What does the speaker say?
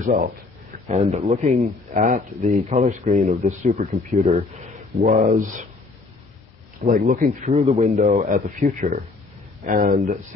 Result. And looking at the color screen of this supercomputer was like looking through the window at the future and